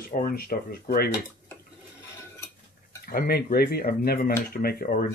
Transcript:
Orange stuff is gravy. I made gravy, I've never managed to make it orange.